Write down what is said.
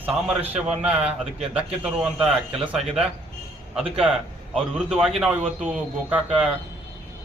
ಸಾಮರಸ್ಯವನ್ನ ಅದಕ್ಕೆ ಧಕ್ಕೆ ತರುವಂತ ಕೆಲಸ ಆಗಿದೆ. ಅದಕ್ಕೆ ಅವ್ರ ವಿರುದ್ಧವಾಗಿ ನಾವು ಇವತ್ತು ಗೋಕಾಕ.